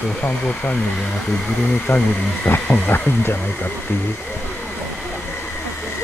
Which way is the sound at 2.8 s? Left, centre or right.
Left.